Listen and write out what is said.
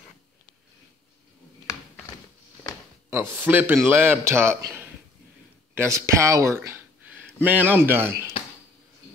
A flipping laptop that's powered. Man, I'm done.